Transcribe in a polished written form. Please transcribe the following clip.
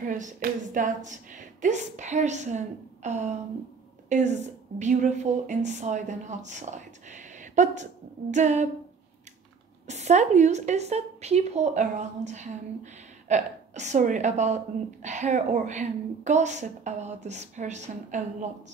Is that this person is beautiful inside and outside. But the sad news is that people around him, sorry, about her or him, gossip about this person a lot.